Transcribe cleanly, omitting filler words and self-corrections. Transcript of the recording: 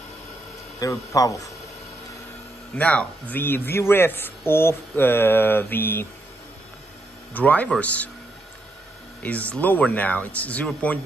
Very powerful. Now, the VREF of the drivers is lower now. It's 0.9.